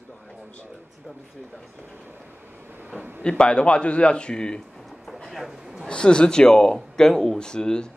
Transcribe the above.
100的话就是要取49跟50。